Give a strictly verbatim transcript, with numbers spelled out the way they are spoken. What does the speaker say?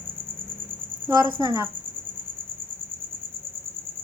Ano oras na, nak?